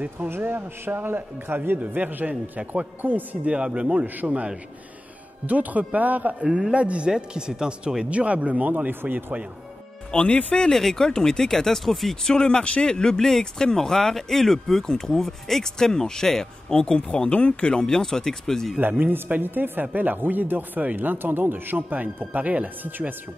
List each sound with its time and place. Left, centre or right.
0.3 s a man's voice: right
3.4 s speech: right
5.5 s speech: right
10.1 s speech: left
10.7 s speech: centre
12.3 s speech: centre
18.8 s speech: right